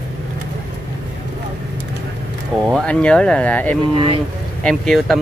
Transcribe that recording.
Ủa anh nhớ là em kêu tâm.